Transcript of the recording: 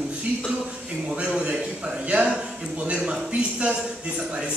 Un sitio, en moverlo de aquí para allá, en poner más pistas, desaparecer.